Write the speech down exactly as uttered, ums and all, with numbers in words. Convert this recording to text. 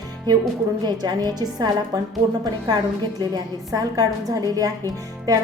हे उकडून घ्यायचे आणि याची साल आपण पूर्णपणे काढून घेतलेली आहे. साल काढून झालेली आहे. त्या.